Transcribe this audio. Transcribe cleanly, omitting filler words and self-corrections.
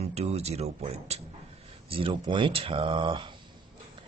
Into 0.